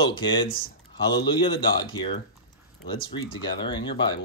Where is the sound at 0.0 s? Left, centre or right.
Centre.